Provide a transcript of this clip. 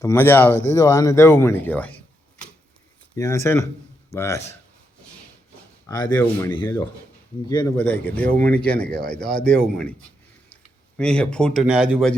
તો મજા આવે. તો જો આને દેવમણી કહેવાય. ત્યાં છે ને, બસ આ દેવમણી છે. જો એમ કહે ને બધા કે દેવમણી કેને કહેવાય, તો આ દેવમણી. 20 ફૂટને આજુબાજુ.